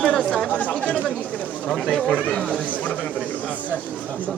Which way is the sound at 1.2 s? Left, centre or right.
Left.